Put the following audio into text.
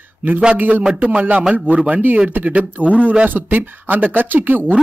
நிர்வாகிகள் மட்டுமல்லாமல் ஒரு வண்டியை எடுத்துக்கிட்டு ஊர் ஊரா சுத்தி அந்த கட்சிக்கு.